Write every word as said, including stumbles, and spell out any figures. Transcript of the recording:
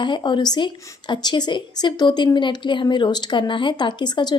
है और उसे अच्छे से सिर्फ दो तीन मिनट के लिए हमें रोस्ट करना है ताकि इसका जो